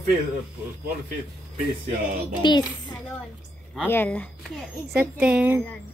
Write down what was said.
Small face, peace يا بابا. Peace. يلا. So 10.